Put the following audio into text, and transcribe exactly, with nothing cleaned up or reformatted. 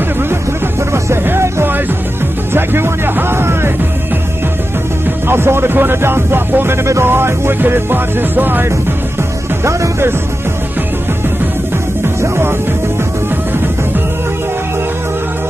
Hey boys, take you on your high. Outside the corner, down platform in the middle, high, wicked vibes inside. Now do this. Tell her.